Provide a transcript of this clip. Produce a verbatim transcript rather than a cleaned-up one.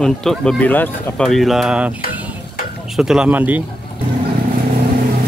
Untuk berbilas apabila setelah mandi.